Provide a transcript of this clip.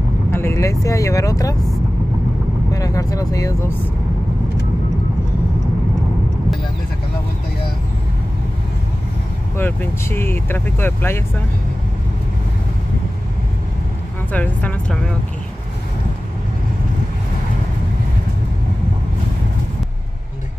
A la iglesia a llevar otras para dejárselos a ellos dos. Le han de sacar la vuelta ya. Por el pinche tráfico de playas, ¿eh? Vamos a ver si está nuestro amigo aquí. ¿Dónde?